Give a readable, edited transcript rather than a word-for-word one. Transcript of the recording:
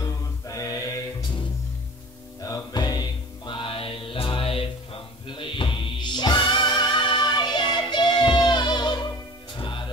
Things to make my life complete. Sure you do.